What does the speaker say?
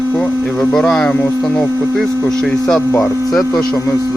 І вибираємо установку тиску 60 бар. Це те, що ми